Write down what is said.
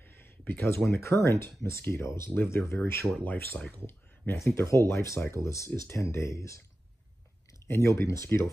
Because when the current mosquitoes live their very short life cycle, I mean, I think their whole life cycle is 10 days, and you'll be mosquito